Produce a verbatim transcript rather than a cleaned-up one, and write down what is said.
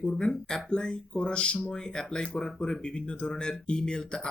করবেন। অ্যাপ্লাই করার সময়, অ্যাপ্লাই করার পরে বিভিন্ন ধরনের ইমেল।